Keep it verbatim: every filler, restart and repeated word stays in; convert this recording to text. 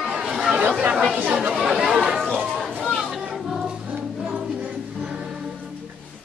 Ik wil graag nog een zoen.